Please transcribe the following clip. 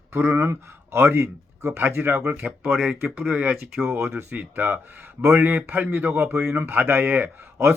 부르는 어린 그 바지락을 갯벌에 이렇게 뿌려야지 겨우 얻을 수 있다. 멀리 팔미도가 보이는 바다에.